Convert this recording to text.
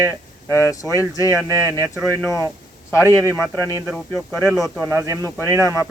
Soil જે અને નેચરોઈનો સારી એવી માત્રાની અંદર ઉપયોગ કરેલો હતો અને આજે એમનું પરિણામ.